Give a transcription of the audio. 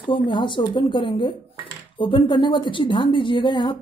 इसको हम यहाँ से ओपन करेंगे। ओपन करने के बाद अच्छी ध्यान दीजिएगा, यहाँ।